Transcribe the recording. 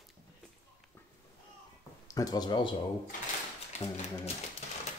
Het was wel zo.